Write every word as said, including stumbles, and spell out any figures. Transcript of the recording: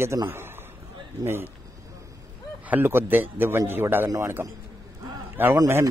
මේ හල්ලු කොද්දේ දෙවන්ජි වඩා ගන්නවානකම. අලගොන් මෙහෙම.